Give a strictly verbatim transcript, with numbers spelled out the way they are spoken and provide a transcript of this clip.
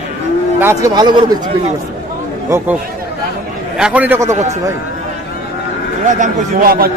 না, আজকে ভালো করে বেশি বিক্রি করছে। হোক হোক। এখন এটা কত করছে ভাই? দাম।